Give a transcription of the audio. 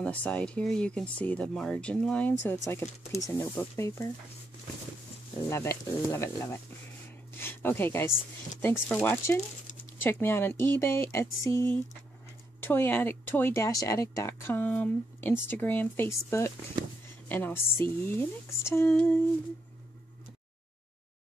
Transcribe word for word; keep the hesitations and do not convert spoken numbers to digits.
On the side here, you can see the margin line, so it's like a piece of notebook paper. Love it, love it, love it. Okay, guys, thanks for watching. Check me out on eBay, Etsy, Toy Addict, toy dash addict dot com, Instagram, Facebook, and I'll see you next time.